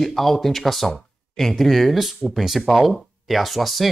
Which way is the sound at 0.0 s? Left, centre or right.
Centre.